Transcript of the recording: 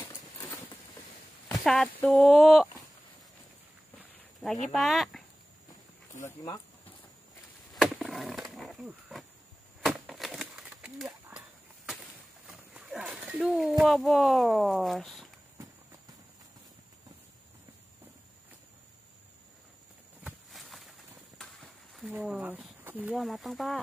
Satu. Lagi, Pak. Lagi, Mak. Dua, bos. Bos. Iya, matang, Pak.